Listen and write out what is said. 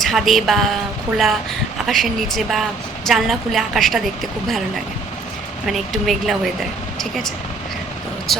ছাদে বা খোলা আকাশের নিচে বা জানলা খুলে আকাশটা দেখতে খুব ভালো লাগে, মানে একটু মেঘলা ওয়েদার, ঠিক আছে? তো।